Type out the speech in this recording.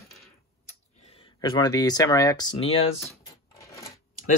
Here's one of the Samurai X Nias. This